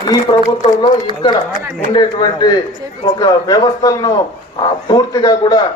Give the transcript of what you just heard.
ఈ ప్రభుత్వంలో ఇక్కడ ఉండేటువంటి ఒక వ్యవస్థలను పూర్తిగా కూడా.